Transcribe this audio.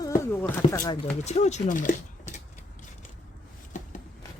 요걸 갖다가 이제 여기 채워주는 거예요.